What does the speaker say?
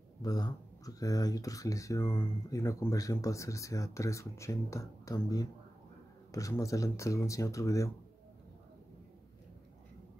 ¿Verdad? Porque hay otros que le hicieron, hay una conversión para hacerse a 380 también. Pero eso más adelante se los voy a enseñar otro video.